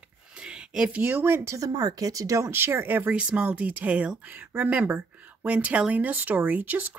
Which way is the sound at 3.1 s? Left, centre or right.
Centre.